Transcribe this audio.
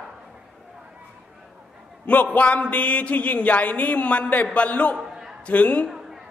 เมื่อความดีที่ยิ่งใหญ่นี้มันได้บรรลุถึง